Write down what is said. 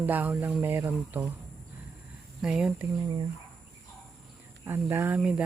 Dahon lang meron to. Ngayon, tingnan nyo. Ang dami.